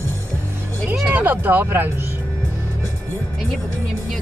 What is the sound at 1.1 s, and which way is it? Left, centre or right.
Speech, right.